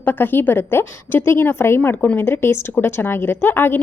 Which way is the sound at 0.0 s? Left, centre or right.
Left.